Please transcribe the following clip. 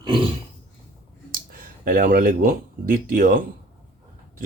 তাহলে আমরা লিখব দ্বিতীয়।